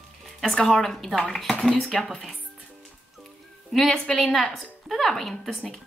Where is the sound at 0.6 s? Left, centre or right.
Centre.